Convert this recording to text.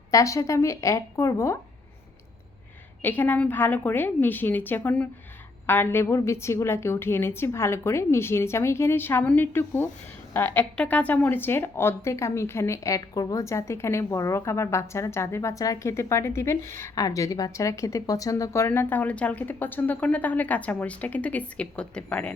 তার সাথে আমি অ্যাড করব, এখানে আমি ভালো করে মিশিয়ে নিচ্ছি এখন। আর লেবুর বিচ্ছিগুলোকে উঠিয়ে নিচ্ছি, ভালো করে মিশিয়ে নিচ্ছি। আমি এখানে সামান্য একটুকু একটা কাঁচামরিচের অর্ধেক আমি এখানে অ্যাড করব, যাতে এখানে বড় খাবার বাচ্চারা, যাদের বাচ্চারা খেতে পারে দিবেন, আর যদি বাচ্চারা খেতে পছন্দ করে না তাহলে ঝাল খেতে পছন্দ করে না তাহলে কাঁচামরিচটা কিন্তু স্কিপ করতে পারেন।